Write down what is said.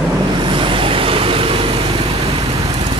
(no speech)